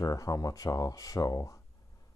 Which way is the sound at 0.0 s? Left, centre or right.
Left.